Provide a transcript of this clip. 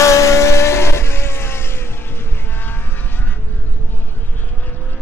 (no speech)